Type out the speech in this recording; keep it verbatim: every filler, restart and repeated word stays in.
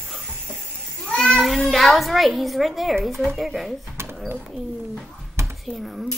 And I was right. He's right there. He's right there, guys. I hope you seen him.